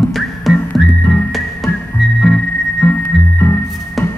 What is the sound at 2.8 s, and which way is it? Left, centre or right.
Music, left.